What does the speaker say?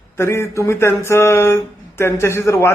तरी तुम्ही त्यांच्याशी जर वाद.